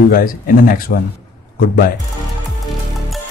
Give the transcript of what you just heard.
You guys in the next one. Goodbye.